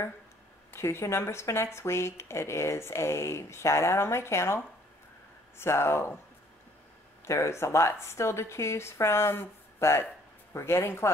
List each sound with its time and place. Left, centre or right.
0.7 s speech: left
5.6 s speech: left
7.2 s speech: left